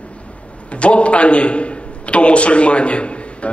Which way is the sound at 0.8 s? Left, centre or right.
Left.